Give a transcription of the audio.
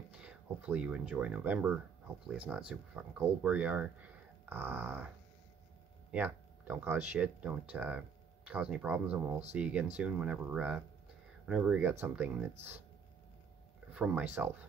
Hopefully you enjoy November. Hopefully it's not super fucking cold where you are. Yeah, don't cause shit. Don't cause any problems, and we'll see you again soon whenever you got something that's from myself.